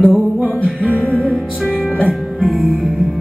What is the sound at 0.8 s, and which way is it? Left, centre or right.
Music, left.